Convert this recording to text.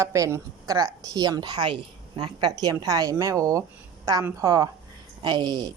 เป็นกระเทียมไทยนะกระเทียมไทยแม่โอตำพอไอ